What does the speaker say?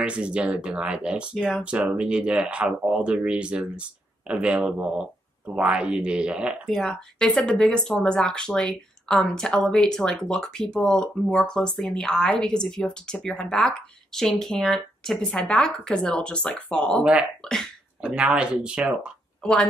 Is gonna deny this. Yeah. So we need to have all the reasons available why you need it. Yeah. They said the biggest one was actually to elevate, to like look people more closely in the eye, because if you have to tip your head back, Shane can't tip his head back because it'll just like fall. What? And now I can choke. Well, and